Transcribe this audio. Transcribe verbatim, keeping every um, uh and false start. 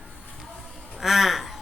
อ่า